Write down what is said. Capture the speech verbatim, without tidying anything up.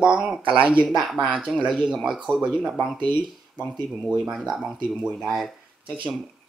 បង់កន្លែងយើងដាក់បាទអញ្ចឹងឥឡូវយើងកុំឲ្យខូចរបស់យើងដាក់បង់ទីបង់ទីប្រាំមួយបាទដាក់បង់ទីប្រាំមួយដែរអញ្ចឹងខ្ញុំ។